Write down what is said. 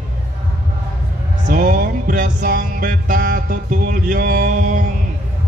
សូមព្រះសង្ឃមេត្តាទទួលយក។